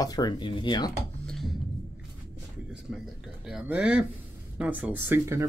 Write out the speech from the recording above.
Bathroom in here. If we just make that go down there. Nice little sink and